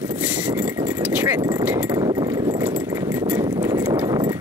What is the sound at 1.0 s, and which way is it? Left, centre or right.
Speech, centre.